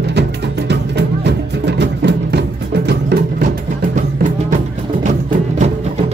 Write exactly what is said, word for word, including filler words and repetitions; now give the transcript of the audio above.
(no speech)